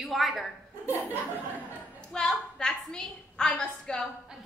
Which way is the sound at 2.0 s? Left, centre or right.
Centre.